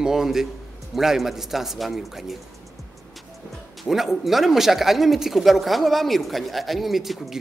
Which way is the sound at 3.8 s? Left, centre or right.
Centre.